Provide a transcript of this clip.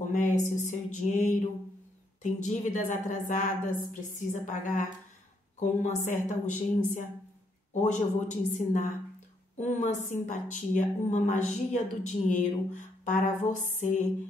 Comércio, seu dinheiro, tem dívidas atrasadas, precisa pagar com uma certa urgência. Hoje eu vou te ensinar uma simpatia, uma magia do dinheiro para você.